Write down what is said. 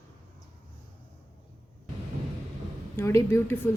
ನೋಡಿ, ಬ್ಯೂಟಿಫುಲ್.